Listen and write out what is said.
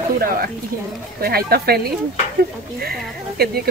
Pues ahí está feliz. Que tiene que